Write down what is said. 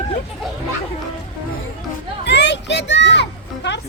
Öykü dur.